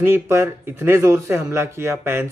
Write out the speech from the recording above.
पर इतने जोर से हमला किया पैन।